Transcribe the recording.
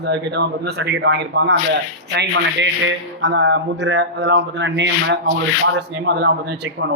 கிட்ட வந்து பார்த்தீங்கன்னா சர்டிஃபிகேட் வாங்கியிருப்பாங்க. அந்த சைன் பண்ண டேட்டு, அந்த முதிரை, அதெல்லாம் பார்த்தீங்கன்னா நேமு, அவங்களுடைய ஃபாதர்ஸ் நேம், அதெல்லாம் பார்த்தீங்கன்னா செக் பண்ணுவோம்.